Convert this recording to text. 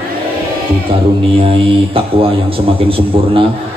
Dikaruniai takwa yang semakin sempurna.